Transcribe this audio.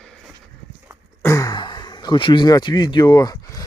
Хочу зняти відео.